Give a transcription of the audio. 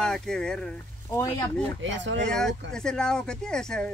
Que ver. O ella busca. Ella solo lo busca. Ese lado que tiene, ese.